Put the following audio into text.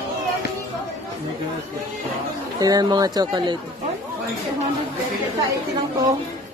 Ito yung mga chocolate. 280 lang to.